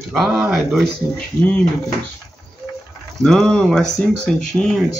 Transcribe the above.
Ah, é 2 centímetros. Não, é 5 centímetros.